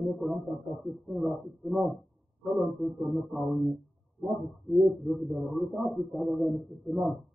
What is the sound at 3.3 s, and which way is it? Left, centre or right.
Speech, centre.